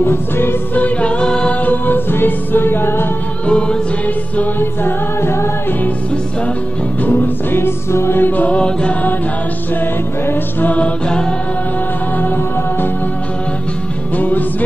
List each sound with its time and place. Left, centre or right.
0.0 s music: left
0.7 s music: left
1.2 s music: centre
1.6 s music: left
3.4 s music: left
4.6 s music: left
7.0 s music: left
7.5 s music: left
8.2 s music: left
8.5 s music: left
10.2 s music: left
10.7 s music: left
14.1 s music: left